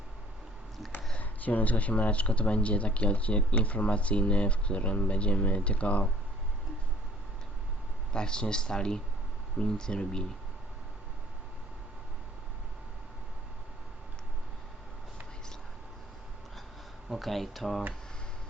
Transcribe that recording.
Siemaneczko, siemaneczko, to będzie taki odcinek informacyjny, w którym będziemy tylko praktycznie stali i nic nie robili. Okej, to.